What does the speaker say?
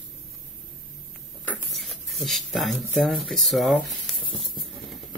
Está então, pessoal.